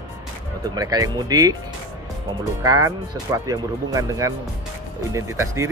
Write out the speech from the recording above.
Untuk mereka yang mudik, memerlukan sesuatu yang berhubungan dengan identitas diri.